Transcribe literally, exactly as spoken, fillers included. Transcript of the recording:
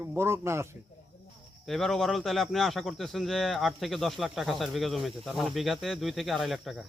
বরক না আছে। তো এবার ওভারঅল তাহলে আপনি আশা করতেছেন যে আট থেকে দশ লাখ টাকা চার বিঘা জমিতে, তার মানে বিঘাতে দুই থেকে আড়াই লাখ টাকা।